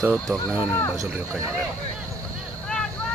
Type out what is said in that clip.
Torneo en el embalse del río Cañonero.